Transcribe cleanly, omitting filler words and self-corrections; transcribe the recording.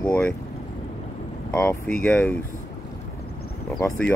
Boy, off he goes. If I see you.